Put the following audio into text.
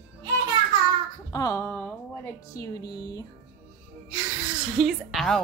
Oh, what a cutie. She's out.